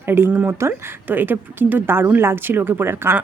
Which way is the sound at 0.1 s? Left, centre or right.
Right.